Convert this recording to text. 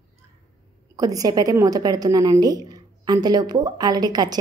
కొద్దిసేపు అయితే మూత పెడుతున్నానండి. అంతలోపు ఆల్రెడీ కట్